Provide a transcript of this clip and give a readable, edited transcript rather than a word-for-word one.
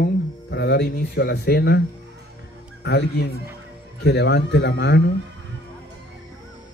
Para dar inicio a la cena, alguien que levante la mano.